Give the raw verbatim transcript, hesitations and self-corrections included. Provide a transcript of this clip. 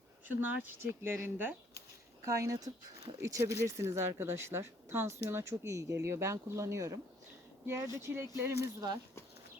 Şu nar çiçeklerinde kaynatıp içebilirsiniz arkadaşlar. Tansiyona çok iyi geliyor. Ben kullanıyorum. Yerde çileklerimiz var.